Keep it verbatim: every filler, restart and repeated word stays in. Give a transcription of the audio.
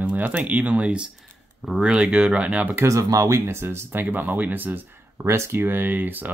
I think Evenly's really good right now because of my weaknesses. Think about my weaknesses. Rescue Ace.